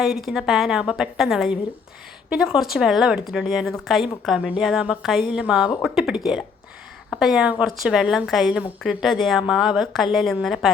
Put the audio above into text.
ഇരിക്കുന്ന പാനാകുമ്പോൾ പെട്ടെന്ന് ഇളകി വരും. പിന്നെ കുറച്ച് വെള്ളം എടുത്തിട്ടുണ്ട് ഞാനൊന്ന് കൈ മുക്കാൻ വേണ്ടി. അതാകുമ്പോൾ കയ്യിൽ മാവ് ഒട്ടിപ്പിടിക്കുകയില്ല. അപ്പം ഞാൻ കുറച്ച് വെള്ളം കയ്യിൽ മുക്കിയിട്ട് അതേ ആ മാവ് കല്ലിലിങ്ങനെ.